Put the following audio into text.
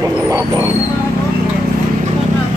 7-Eleven.